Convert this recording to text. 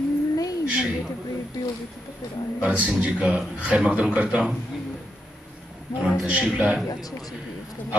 श्री भरत सिंह जी का खैर मकदम करता हूँ। उन्होंने तशरीफ लाया।